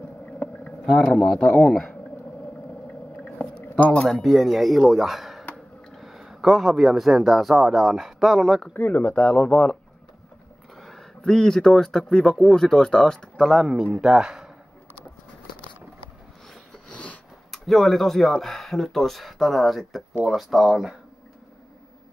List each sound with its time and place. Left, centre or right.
0.4 s boat: left
0.8 s speech: centre
1.1 s speech: centre
3.3 s a sound: left
3.9 s speech: centre
8.7 s speech: left
10.8 s speech: centre
13.4 s speech: centre
16.9 s a sound: left
17.5 s speech: centre